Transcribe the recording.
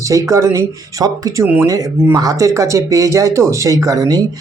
সেই কারণেই সব কিছু মনে হাতের কাছে পেয়ে যায়, তো সেই কারণেই।